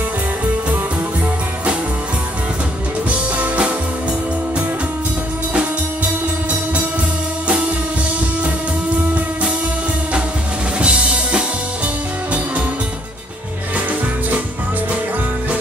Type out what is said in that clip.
(no speech)